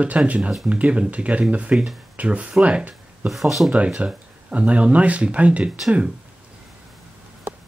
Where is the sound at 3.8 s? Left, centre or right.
Centre.